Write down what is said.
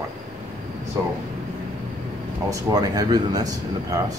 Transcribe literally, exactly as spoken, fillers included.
So I was squatting heavier than this in the past.